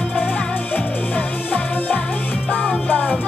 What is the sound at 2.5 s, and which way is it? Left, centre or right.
Music, left.